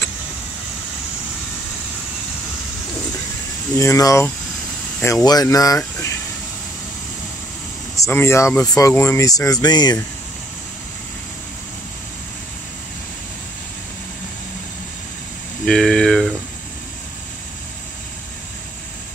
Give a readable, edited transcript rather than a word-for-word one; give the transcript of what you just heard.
You know, and whatnot. Some of y'all been fucking with me since then. Yeah.